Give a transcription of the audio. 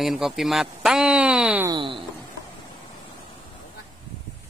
Ingin kopi matang.